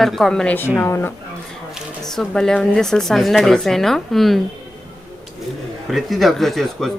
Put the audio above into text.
Combination, అవును. So భలే ఉంది అసలు, సన్న డిజైన్. ప్రతిదీ అబ్జర్వ్ చేసుకోవచ్చు.